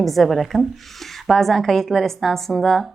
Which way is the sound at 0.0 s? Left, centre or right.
Centre.